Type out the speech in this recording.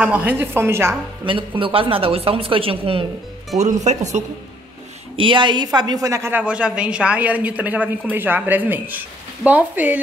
Tá morrendo de fome já. Também não comeu quase nada hoje, só um biscoitinho com puro, não foi? Com suco. E aí, Fabinho foi na casa da avó, já vem já. E a Arenita também já vai vir comer já, brevemente. Bom, filho.